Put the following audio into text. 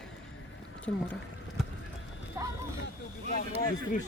Тимура.